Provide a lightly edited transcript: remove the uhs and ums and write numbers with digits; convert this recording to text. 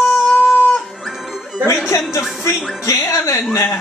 We can defeat Ganon now!